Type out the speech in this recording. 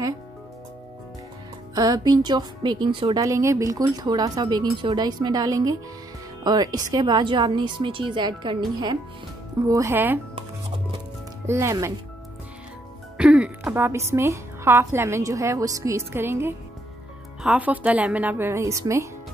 है। Pinch of baking soda लेंगे, बिल्कुल थोड़ा सा बेकिंग सोडा इसमें डालेंगे। और इसके बाद जो आपने इसमें चीज़ ऐड करनी है वो है लेमन। अब आप इसमें हाफ लेमन जो है वो स्क्वीज़ करेंगे, half of the lemon आप इसमें।